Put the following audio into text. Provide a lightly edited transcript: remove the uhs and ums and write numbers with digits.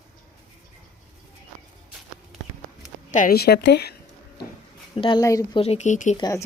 তারই সাথে ডালাইয়ের উপরে কি কি কাজ।